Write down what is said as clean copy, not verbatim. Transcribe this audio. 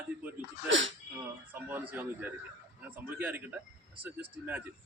ഇപ്പോൾ ഒരു യുദ്ധത്തെ സംഭാവന ചെയ്യാമെന്ന് വിചാരിക്കുക. അങ്ങനെ സംഭവിക്കാതിരിക്കട്ടെ, പക്ഷേ ജസ്റ്റ് ഇമാജിൻ.